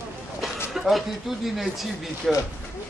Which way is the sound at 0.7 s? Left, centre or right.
Centre.